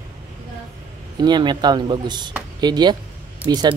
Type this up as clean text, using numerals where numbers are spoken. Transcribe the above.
Ini yang metal nih bagus. Jadi dia bisa.